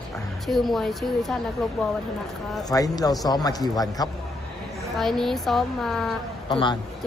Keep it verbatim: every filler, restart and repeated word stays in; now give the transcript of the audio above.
ชื่อมวยชื่อชาตินักรบววัฒนะครับ ไฟต์นี้เราซ้อมมากี่วันครับ ไฟต์นี้ซ้อมมา ประมาณ